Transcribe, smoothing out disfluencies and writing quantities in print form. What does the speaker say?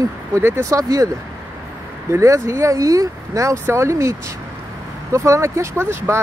Poder ter sua vida. Beleza? E aí, né, o céu é o limite. Tô falando aqui as coisas básicas.